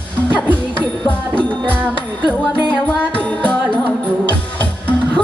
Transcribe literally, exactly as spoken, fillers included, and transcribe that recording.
ถ้าพี่คิดว่าพี่กล้าไม่กลัวแม่ว่าพี่ก็ลองดู